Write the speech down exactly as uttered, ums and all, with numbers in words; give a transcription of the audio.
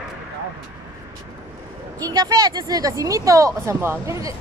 กินกาแฟจะซื้อกับสิมีโต๊ะสมบ่